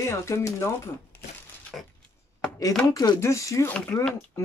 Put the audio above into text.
Hein, comme une lampe. Et donc dessus, on peut